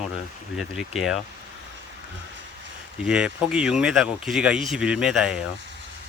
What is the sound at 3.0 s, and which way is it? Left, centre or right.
Speech, centre.